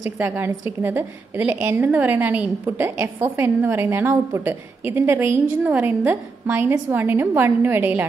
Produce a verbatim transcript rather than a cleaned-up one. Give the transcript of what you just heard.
ആണ് കാണിച്ചിരിക്കുന്നത്. ഇതിൽ എൻ എന്ന് പറയുന്നതാണ് input, F of N എന്ന് പറയുന്നതാണ് ഔട്ട്പുട്ട്. ഇതിന്റെ റേഞ്ച് എന്ന് പറയുന്നത് മൈനസ് വണ്ണിനും വണ്ണിനും ഇടയിലാണ്.